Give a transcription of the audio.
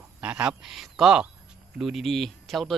นะครับ ก็ ดูดีๆ เช่าต้น